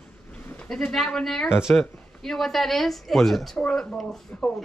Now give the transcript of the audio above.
Is it that one there? That's it. You know what that is? What is it? Toilet bowl holder.